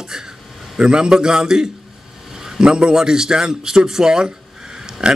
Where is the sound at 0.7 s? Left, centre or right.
Right.